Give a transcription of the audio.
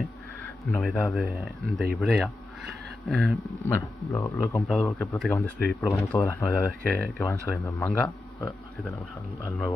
Novedad de Ivrea. Bueno, lo he comprado porque prácticamente estoy probando todas las novedades que van saliendo en manga. Aquí tenemos al nuevo.